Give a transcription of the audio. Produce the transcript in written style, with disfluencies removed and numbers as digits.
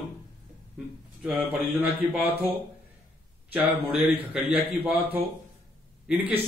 परियोजना की बात हो, चाहे मुड़ेरी खकरिया की बात हो, इनकी।